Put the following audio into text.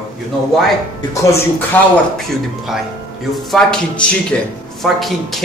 You know why? Because you coward, PewDiePie. You fucking chicken. Fucking.